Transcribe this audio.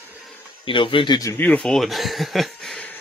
you know, vintage and beautiful, and.